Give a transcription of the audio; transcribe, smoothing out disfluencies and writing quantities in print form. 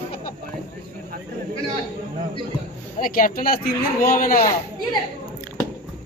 আরে ক্যাপ্টেন আজ 3 দিন ঘুমাবে না।